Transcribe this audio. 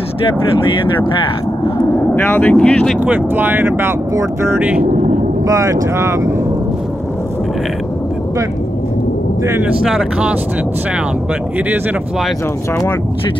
Is definitely in their path. Now they usually quit flying about 4:30, but then it's not a constant sound, but it is in a fly zone, so I want you to